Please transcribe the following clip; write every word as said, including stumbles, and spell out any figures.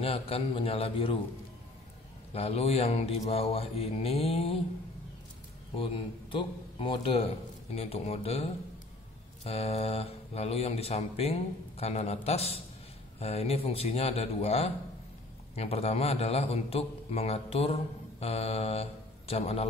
Akan menyala biru. Lalu yang di bawah ini untuk mode, ini untuk mode. Eh, lalu yang di samping kanan atas, eh, ini fungsinya ada dua. Yang pertama adalah untuk mengatur eh, jam analog.